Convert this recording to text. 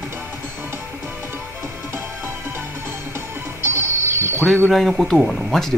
これぐらいのことをマジで。